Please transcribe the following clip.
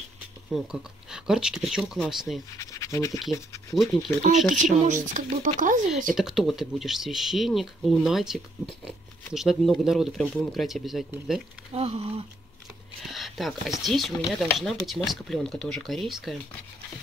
О, как. Карточки причем классные. Они такие плотненькие, вот тут шершавые. Это типа может как бы показывать? Это кто ты будешь? Священник, лунатик. Слушай, надо много народу, прям будем играть обязательно, да? Ага. Так, а здесь у меня должна быть маска-пленка, тоже корейская.